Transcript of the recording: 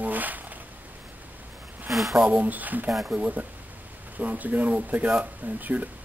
or any problems mechanically with it. So once again, we'll take it out and shoot it.